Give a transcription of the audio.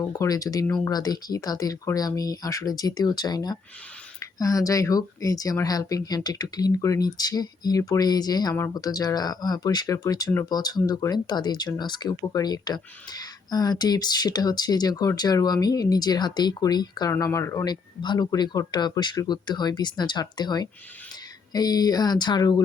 ঘরে যদি নোংরা দেখি তাদের ঘরে আমি আসলে যেতেও চাই না। যাই হোক, এই যে আমার হেল্পিং হ্যান্ড একটু ক্লিন করে নিচ্ছে। এরপরে এই যে আমার মতো যারা পরিষ্কার পরিচ্ছন্ন পছন্দ করেন তাদের জন্য আজকে উপকারী একটা টিপস, সেটা হচ্ছে যে ঘর ঝাড়ু আমি নিজের হাতেই করি, কারণ আমার অনেক ভালো করে ঘরটা পরিষ্কার করতে হয়, বিছনা ঝাড়তে হয়। এই ঝাড়ুগুলো।